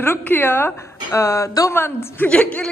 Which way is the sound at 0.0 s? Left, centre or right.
Centre.